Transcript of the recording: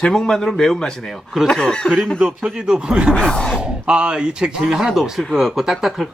제목만으로 매운맛이네요. 그렇죠. 그림도 표지도 보면은 아, 이 책 재미 하나도 없을 것 같고 딱딱할